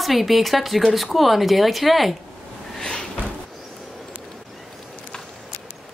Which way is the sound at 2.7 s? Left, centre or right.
Centre.